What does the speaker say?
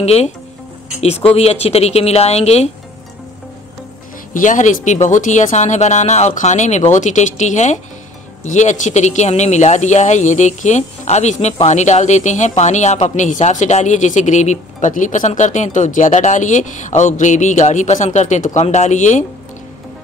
इसको भी अच्छी तरीके मिलाएंगे। यह रेसिपी बहुत ही आसान है बनाना और खाने में बहुत ही टेस्टी है। ये अच्छी तरीके हमने मिला दिया है, ये देखिए। अब इसमें पानी डाल देते हैं। पानी आप अपने हिसाब से डालिए, जैसे ग्रेवी पतली पसंद करते हैं तो ज़्यादा डालिए और ग्रेवी गाढ़ी पसंद करते हैं तो कम डालिए।